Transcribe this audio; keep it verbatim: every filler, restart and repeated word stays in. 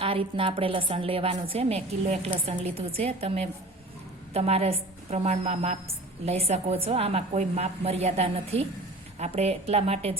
આ રીતના આપણે લસણ લેવાનું છે. મેં કિલો એક લસણ લીધું છે. તમે તમારા પ્રમાણમાં માપ લઈ શકો છો, આમાં કોઈ માપ મર્યાદા નથી. આપણે એટલા માટે.